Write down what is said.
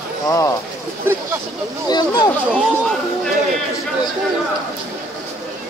Ah.